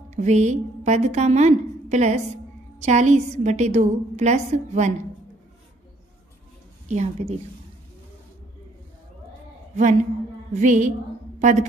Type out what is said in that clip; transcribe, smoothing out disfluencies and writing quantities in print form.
वे पद का मान प्लस 40/2 प्लस 1, यहाँ पे देखो 1 वे पद।